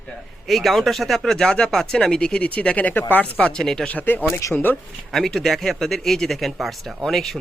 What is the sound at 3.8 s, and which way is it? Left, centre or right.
Speech, left.